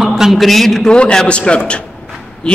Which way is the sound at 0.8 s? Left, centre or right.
Centre.